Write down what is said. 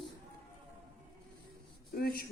3.